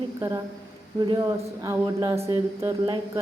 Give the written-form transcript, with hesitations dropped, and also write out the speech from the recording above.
Click करा. Video आवडला असेल तर लाईक करा.